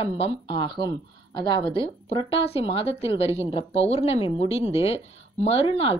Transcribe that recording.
ஆரம்பம் ஆகும். அதாவது புரட்டாசி மாதத்தில் வருகின்ற பௌர்ணமி முடிந்து மறுநாள்.